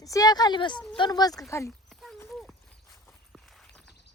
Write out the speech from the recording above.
सिया, खाली बस. तनु, बस का खाली.